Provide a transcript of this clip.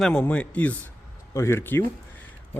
Почнемо ми із огірків.